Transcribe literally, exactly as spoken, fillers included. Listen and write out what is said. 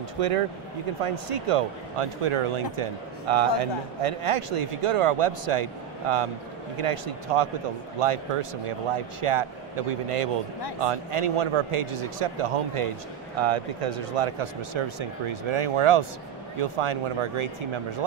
Twitter. You can find Seco on Twitter or LinkedIn. Uh, and, and actually, if you go to our website, um, you can actually talk with a live person. We have a live chat that we've enabled Nice. On any one of our pages except the homepage, uh, because there's a lot of customer service inquiries. But anywhere else, you'll find one of our great team members.